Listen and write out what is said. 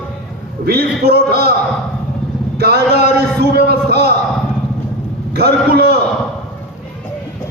वीज पुरवठा, कायदा आणि सुव्यवस्था, घरकुलं.